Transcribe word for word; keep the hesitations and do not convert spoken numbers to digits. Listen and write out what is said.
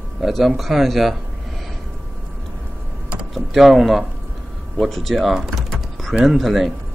来，咱们看一下怎么调用呢？我直接啊，println。